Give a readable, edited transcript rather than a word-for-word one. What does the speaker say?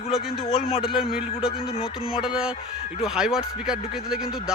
এগুলো কিন্তু ওল্ড মডেলের, মিলগুলো কিন্তু নতুন মডেলের। একটু high watt speaker ঢুকিয়ে দিলে কিন্তু।